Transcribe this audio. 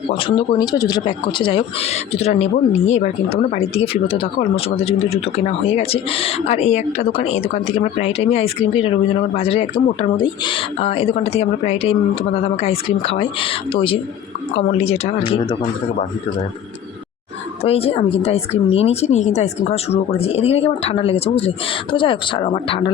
পছন্দ করে নিয়েছি বা জুতোটা প্যাক করছে। যাই হোক, জুতোটা নেবো, নিয়ে এবার কিন্তু আমরা বাড়ির দিকে ফিরবো। তো দেখো, অলমোস্ট আমাদের কিন্তু জুতো কেনা হয়ে গেছে। আর এই একটা দোকান, এই দোকান থেকে আমরা প্রায় টাইমই আইসক্রিম খাই। এটা রবীন্দ্রনগর বাজারে একদম ওটার মধ্যেই। এই দোকানটা থেকে আমরা প্রায় টাইম তোমার দাদা আমাকে আইসক্রিম খাওয়ায়। তো ওই যে কমনলি যেটা আর কি। এই দোকান থেকে বাকিতে দেয়। তো এই যে আমি কিন্তু আইসক্রিম নিয়ে নিয়েছি, নিয়ে কিন্তু আইসক্রিম খাওয়া শুরু করে দিয়েছি। এদিকে নাকি আমার ঠান্ডা লেগেছে, বুঝলে তো। যাই হোক, ছাড়ো, আমার ঠান্ডা।